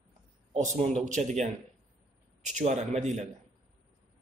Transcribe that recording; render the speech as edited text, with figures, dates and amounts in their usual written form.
Osmonda uchadigan chuchvara nima deyiladi?